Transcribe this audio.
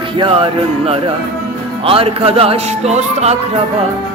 Yarınlara, arkadaş, dost, akraba.